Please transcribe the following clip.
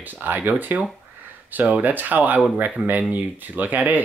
I go to. So that's how I would recommend you to look at it.